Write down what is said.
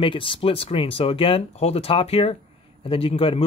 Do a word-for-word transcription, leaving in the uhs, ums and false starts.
Make it split screen. So again, hold the top here, and then you can go ahead and move.